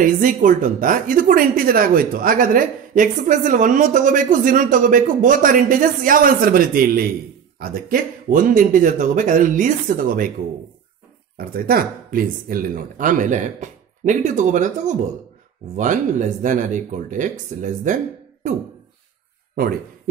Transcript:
Is equal to ಅಂತ, ಇದು ಕೂಡ ಇಂಟೀಜರ್ ಆಗೋಯ್ತು. ಹಾಗಾದ್ರೆ ಎಕ್ಸ್ ಪ್ಲೇಸ್ ಅಲ್ಲಿ ಒನ್ ತಗೋಬೇಕು, ಝೀರೋ ತಗೋಬೇಕು, both are integers. ಯಾವ ಆನ್ಸರ್ ಬರೀತಿ ಇಲ್ಲಿ? ಅದಕ್ಕೆ ಒಂದು ಇಂಟೀಜರ್ ತಗೋಬೇಕು, ಅದರಲ್ಲಿ ಲೀಸ್ಟ್ ತಗೋಬೇಕು. ಅರ್ಥ ಆಯ್ತಾ? ಪ್ಲೀಸ್ ಇಲ್ಲಿ ನೋಡಿ. ಆಮೇಲೆ ನೆಗೆಟಿವ್ ತಗೋಬಾರ್ದು, ತಗೋಬಹುದು. 1 less than or equal to x less than 2. ನೋಡಿ.